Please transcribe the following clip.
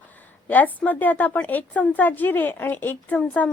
याचमध्ये आता आपण 1 चमचा जिरे आणि 1 चमचा.